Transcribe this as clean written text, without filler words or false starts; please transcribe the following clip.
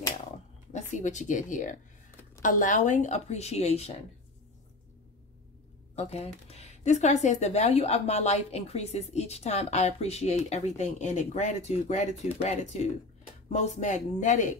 Now, let's see what you get here. Allowing appreciation. Okay. This card says the value of my life increases each time I appreciate everything in it. Gratitude, gratitude, gratitude. Most magnetic.